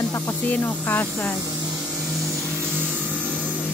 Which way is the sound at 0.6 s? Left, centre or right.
Left.